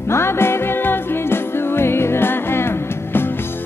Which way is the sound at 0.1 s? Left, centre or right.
Left.